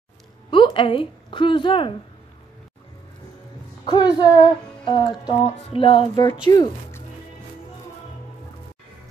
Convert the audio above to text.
Où est Cruiser? Cruiser dans la voiture.